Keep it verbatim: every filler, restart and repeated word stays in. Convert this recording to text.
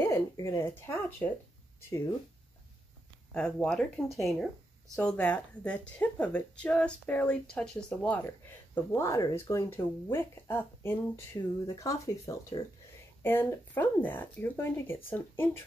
Then you're gonna attach it to a water container so that the tip of it just barely touches the water. The water is going to wick up into the coffee filter, and from that you're going to get some interest.